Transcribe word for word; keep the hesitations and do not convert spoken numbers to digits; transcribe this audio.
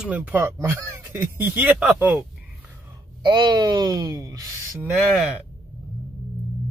Park, my yo. Oh, snap.